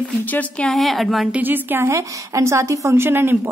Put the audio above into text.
Features क्या हैं, advantages क्या हैं एंड साथ ही फंक्शन एंड।